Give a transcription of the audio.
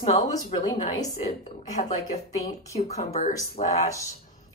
Smell was really nice. It had like a faint cucumber slash